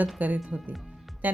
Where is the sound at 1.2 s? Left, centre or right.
Right.